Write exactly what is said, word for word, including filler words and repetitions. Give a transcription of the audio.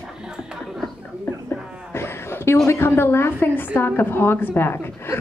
You will become the laughing stock of Hogsback.